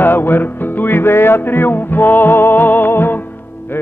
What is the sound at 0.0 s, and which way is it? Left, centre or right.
Music, left.